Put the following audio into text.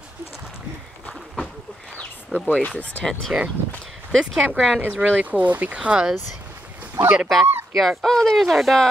The boys' tent here. This campground is really cool because you get a backyard. Oh, there's our dog.